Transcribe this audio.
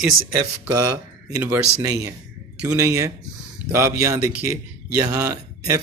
इस एफ का इन्वर्स नहीं है। क्यों नहीं है? तो आप यहाँ देखिए, यहाँ एफ।